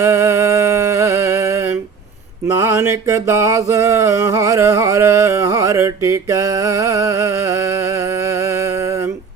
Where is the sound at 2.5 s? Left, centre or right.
Centre.